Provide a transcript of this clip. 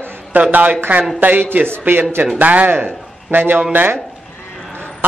ទៅដោយខន្តីជាស្ពានចណ្ដើណាញោមណា។